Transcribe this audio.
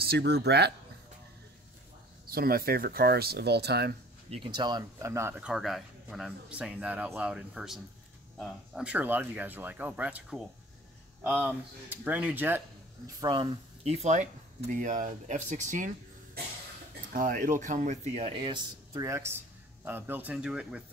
Subaru Brat. It's one of my favorite cars of all time. You can tell I'm not a car guy when I'm saying that out loud in person. I'm sure a lot of you guys are like, oh, Brats are cool. Brand new jet from E-Flite, the F-16. It'll come with the AS3X built into it with